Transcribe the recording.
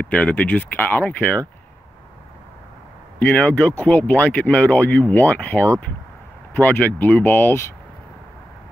There that they just, I don't care. You know, go quilt blanket mode all you want, HARP. Project Blue Balls.